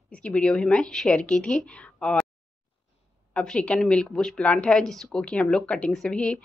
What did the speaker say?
इसकी वीडियो भी मैं शेयर की थी। और African milk Bush plant है जिसको कि हम लोग कटिंग से भी।